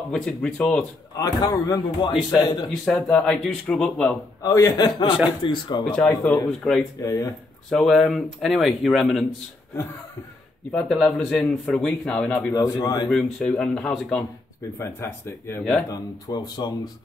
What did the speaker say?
Witted retort. I can't remember what I said. You said that I do scrub up well. Oh yeah, I do scrub up well, Which I thought was great. Yeah. So anyway, Your Eminence, you've had the Levellers in for a week now in Abbey Road, in room 2, and how's it gone? It's been fantastic. Yeah, we've done 12 songs.